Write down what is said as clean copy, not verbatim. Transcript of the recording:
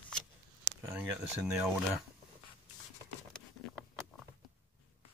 Try and get this in the order.